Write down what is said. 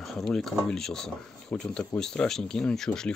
ролика увеличился. Хоть он такой страшненький, но ничего, шлиф.